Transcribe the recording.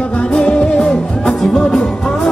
Gagné, in ti mo.